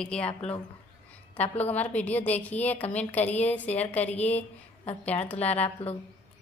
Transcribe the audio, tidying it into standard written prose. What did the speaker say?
आप लोग। तो आप लोग हमारा वीडियो देखिए, कमेंट करिए, शेयर करिए और प्यार दुलार आप लोग।